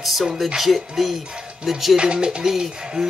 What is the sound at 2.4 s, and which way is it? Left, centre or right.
Speech, centre.